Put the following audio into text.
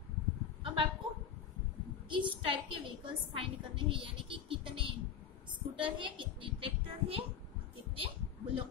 अब आपको इस टाइप के व्हीकल्स फाइंड करने हैं, यानी कि कितने स्कूटर है, कितने ट्रैक्टर है, कितने बुलॉक।